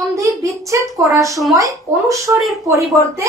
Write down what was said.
সন্ধি বিচ্ছেদ করার সময় অনুস্বরের পরিবর্তে।